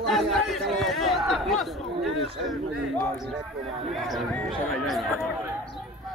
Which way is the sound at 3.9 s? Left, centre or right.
Centre.